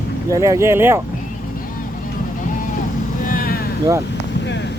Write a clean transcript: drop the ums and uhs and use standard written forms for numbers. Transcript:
แย่แล้วแย่แล้ว ยอด